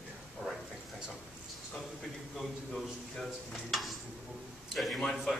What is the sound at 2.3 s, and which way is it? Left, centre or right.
Speech, centre.